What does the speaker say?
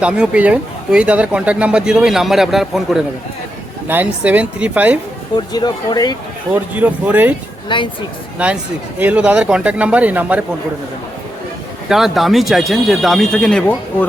দামিও পেয়ে যাবেন। তো এই দাদার কন্ট্যাক্ট নাম্বার দিয়ে দেবো, এই নাম্বারে আপনারা ফোন করে নেবেন। 9735 4048 4048 96। 96। এই হলো দাদার কন্ট্যাক্ট নাম্বার, এই নাম্বারে ফোন করে নেবেন। যারা দামি চাইছেন যে দামি থেকে নেব, ও।